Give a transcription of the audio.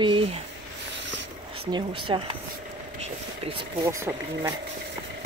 Snehu sa všetci prispôsobíme.